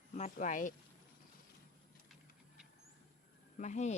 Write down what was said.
มัดไว้ ไม่ให้